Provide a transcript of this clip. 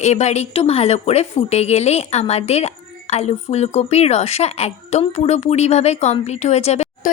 এবার একটু ভালো করে ফুটে গেলেই আমাদের আলু ফুলকপির রসা একদম পুরোপুরিভাবে কমপ্লিট হয়ে যাবে। তো।